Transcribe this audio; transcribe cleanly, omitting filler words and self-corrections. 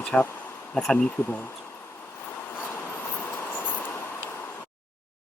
ครับ และคันนี้คือ Bolt.